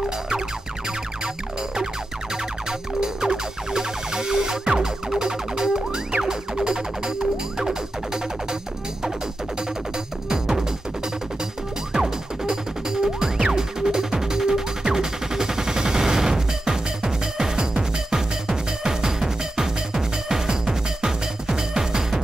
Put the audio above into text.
(no speech)